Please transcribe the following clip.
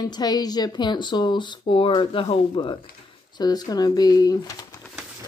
Fantasia pencils for the whole book. So it's going to be